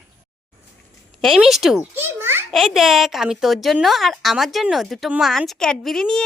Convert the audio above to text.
এই মিষ্টু, এই দেখ, আমি তোর জন্য আর আমার জন্য দুটো মাঞ্চ ক্যাডবেরি নিয়ে।